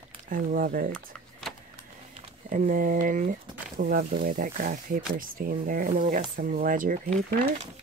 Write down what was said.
I love it. And then, love the way that graph paper stained there. And then we got some ledger paper.